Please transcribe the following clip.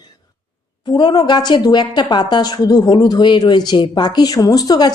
পুরনো গাছে দু একটা পাতা শুধু হলুদ হয়ে রয়েছে, বাকি সমস্ত গাছ।